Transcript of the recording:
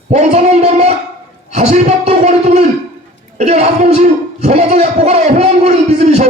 পঞ্চানন বর্মা হাসির পাত্র করে তুলিল। এটা রাজবংশী সমাজে এক প্রকার অপমান করিল বিজেপি সরকার।